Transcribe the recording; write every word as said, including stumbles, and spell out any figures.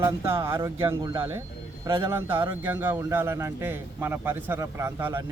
అంతా ఆరోగ్యంగా ఉండాలి. ప్రజలంతా ఆరోగ్యంగా ఉండాలని అంటే మన పరిసర ప్రాంతాలన్నీ.